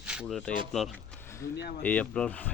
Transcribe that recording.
পুরোটাই আপনার এই আপনার।